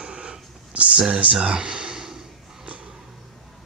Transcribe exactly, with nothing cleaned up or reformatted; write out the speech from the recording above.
Says, uh,